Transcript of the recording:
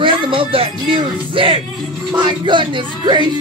Rhythm of that music. My goodness gracious.